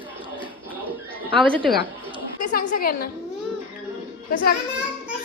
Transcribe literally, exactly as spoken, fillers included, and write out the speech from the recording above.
आवाज येतोय का? ते सांग सगळ्यांना कसं लाग-